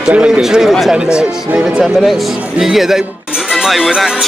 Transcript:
Should we leave it 10 minutes? Leave it 10 minutes? Yeah, they were that.